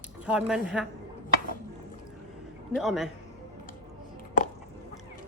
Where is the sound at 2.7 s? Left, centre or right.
Centre.